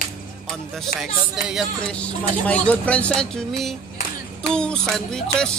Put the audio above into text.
On the second day of Christmas, my good friend sent to me two sandwiches.